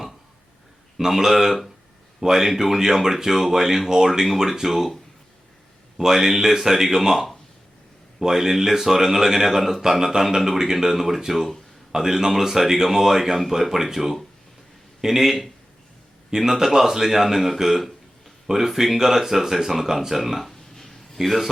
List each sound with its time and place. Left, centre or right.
0.9 s speech: centre
6.2 s speech: centre
10.2 s speech: centre
16.3 s speech: right
20.4 s a sound: centre
21.2 s speech: centre